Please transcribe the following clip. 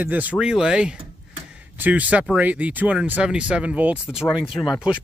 This relay to separate the 277 volts that's running through my push